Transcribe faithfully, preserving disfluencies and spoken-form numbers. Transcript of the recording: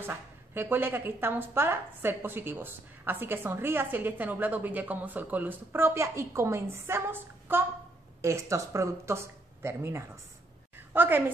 Recuerde que aquí estamos para ser positivos. Así que sonría si el día está nublado, brille como un sol con luz propia y comencemos con estos productos terminados. Ok, mis